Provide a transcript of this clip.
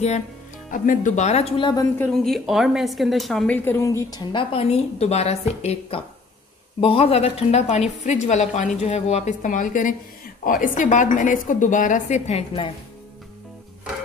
गया। अब मैं दोबारा चूल्हा बंद करूंगी और मैं इसके अंदर शामिल करूंगी ठंडा पानी दोबारा से 1 कप। बहुत ज़्यादा ठंडा पानी, फ्रिज वाला पानी जो है वो आप इस्तेमाल करें। और इसके बाद मैंने इसको दोबारा से फेंटना है।